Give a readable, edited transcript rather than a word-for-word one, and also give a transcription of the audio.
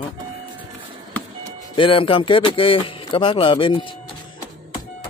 Bên em cam kết với các bác là bên.